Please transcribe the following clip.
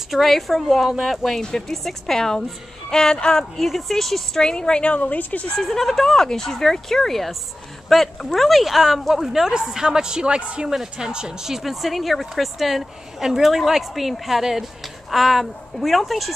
Stray from Walnut, weighing 56 pounds. And you can see she's straining right now on the leash because she sees another dog and she's very curious. But really, what we've noticed is how much she likes human attention. She's been sitting here with Kristen and really likes being petted. We don't think she's